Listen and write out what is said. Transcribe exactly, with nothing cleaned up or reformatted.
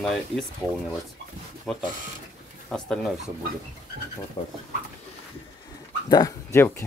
Исполнилось. Вот так. Остальное все будет. Вот так. Да, девки.